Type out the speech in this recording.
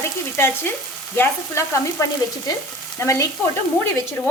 வதக்கி விட்டாச்சு. கேஸை ஃபுல்லாக கம்மி பண்ணி வச்சுட்டு நம்ம லிட் போட்டு மூடி வச்சுருவோம்.